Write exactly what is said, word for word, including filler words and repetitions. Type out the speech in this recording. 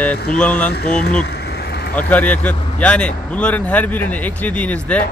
Kullanılan tohumluk, akaryakıt, yani bunların her birini eklediğinizde.